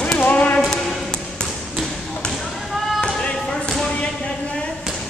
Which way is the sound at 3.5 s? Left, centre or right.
Centre.